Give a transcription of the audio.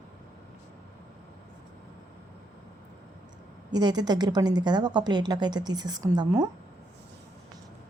ఇదైతే దగ్గర పడింది కదా, ఒక ప్లేట్లోకి అయితే తీసేసుకుందాము.